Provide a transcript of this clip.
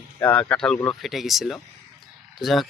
কাঁঠালগুলো ফেটে গেছিল। তো যাই হোক।